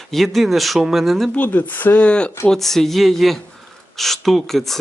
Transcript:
Єдине, що у мене не буде, це оцієї штуки. Це